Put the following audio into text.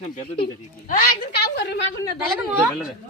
একদিন কাম করে মাগুন না।